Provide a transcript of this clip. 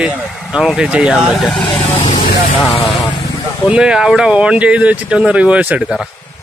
നമുക്ക് ചെയ്യാൻ പറ്റും. ആ ആ ആ. ഒന്ന് അവിടെ ഓൺ ചെയ്ത് വെച്ചിട്ടൊന്ന് റിവേഴ്സ് എടുക്കാറ.